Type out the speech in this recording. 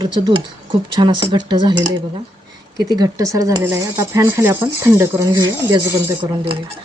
दूध खूप छान असं घट्ट झालेलं आहे बघा, किती घट्टसर झालेलं आहे. आता फॅनखाली आपण थंड करून घेऊया, गॅस बंद करून देऊया.